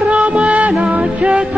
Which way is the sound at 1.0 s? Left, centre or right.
Right.